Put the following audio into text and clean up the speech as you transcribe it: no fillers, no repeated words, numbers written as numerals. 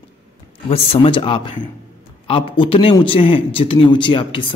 वह समझ आप हैं। आप उतने ऊंचे हैं जितनी ऊंची आपकी समझ।